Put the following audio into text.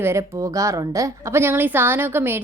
വരെ പോകാറുണ്ട്. അപ്പോൾ ഞങ്ങൾ ഈ സാധനമൊക്കെ.